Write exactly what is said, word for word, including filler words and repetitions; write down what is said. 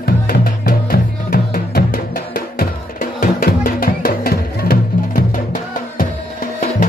(no speech)